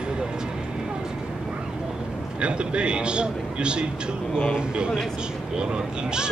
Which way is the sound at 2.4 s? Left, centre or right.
Right.